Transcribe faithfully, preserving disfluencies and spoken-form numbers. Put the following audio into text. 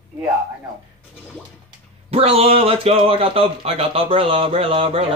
Yeah, I know. Brella, let's go. I got the, I got the Brella, Brella, Brella.